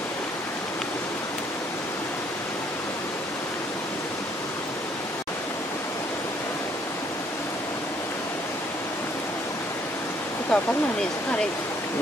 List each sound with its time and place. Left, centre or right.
10.5 s speech: centre